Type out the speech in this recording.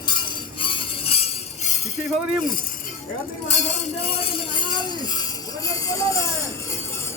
ശിക്ഷ ഭഗവതിയും.